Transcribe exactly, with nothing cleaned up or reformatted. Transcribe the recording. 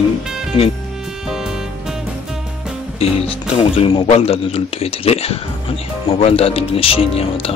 ངས ད ང ཚོ གི mobile 다 དེ ཚོ ལ དོད དེ རེད། 아니 mobile 다 དེ འདྲ ཤེས ཉན བ དང།